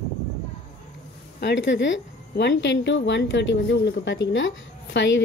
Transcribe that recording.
அடுத்தது 110 to 130 வந்து உங்களுக்கு பார்த்தீங்கன்னா 5.